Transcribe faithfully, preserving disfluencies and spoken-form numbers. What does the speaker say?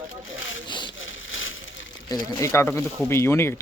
এই দেখেন, এই কালারটা কিন্তু খুবই ইউনিক।